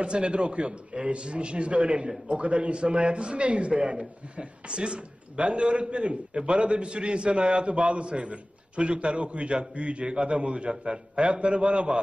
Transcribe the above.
Senedir okuyorum. Sizin işiniz de önemli. O kadar insanın hayatı sizin elinizde yani. Siz? Ben de öğretmenim. Bana da bir sürü insan hayatı bağlı sayılır. Çocuklar okuyacak, büyüyecek, adam olacaklar. Hayatları bana bağlı.